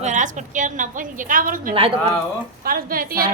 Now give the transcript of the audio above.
રાજકોટ ક્યારના પહોંચી ગયા કા પારસભાઈ? પારસભાઈ તૈયાર.